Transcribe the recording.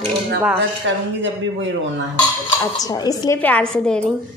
वाह। नफरत करूंगी जब भी वही रोना है। अच्छा, इसलिए प्यार से दे रही।